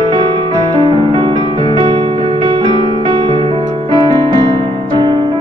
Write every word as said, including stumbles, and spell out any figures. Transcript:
(no speech)